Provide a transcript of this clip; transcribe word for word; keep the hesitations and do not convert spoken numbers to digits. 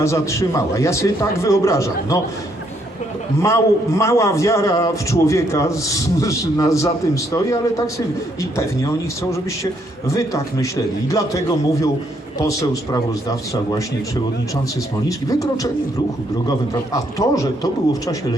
Zatrzymała. Ja sobie tak wyobrażam. No, mało, mała wiara w człowieka z, z, na, za tym stoi, ale tak sobie. I pewnie oni chcą, żebyście wy tak myśleli. I dlatego mówią poseł sprawozdawca, właśnie przewodniczący Smoliński, wykroczenie w ruchu drogowym. Prawda? A to, że to było w czasie